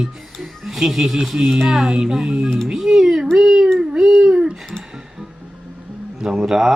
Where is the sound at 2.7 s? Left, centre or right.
Centre.